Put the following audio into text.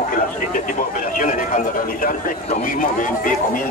Que este tipo de operaciones dejan de realizarse, lo mismo que comienza.